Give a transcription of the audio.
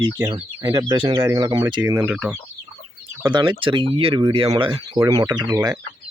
ഇരിക്കുകയാണ്. അതിന്റെ അപ്ഡേഷനും കാര്യങ്ങളൊക്കെ നമ്മൾ ചെയ്യുന്നുണ്ട് കേട്ടോ. അപ്പോൾ അതാണ് ചെറിയൊരു വീഡിയോ നമ്മളെ കോഴി മുട്ടയിട്ടിട്ടുള്ളത്.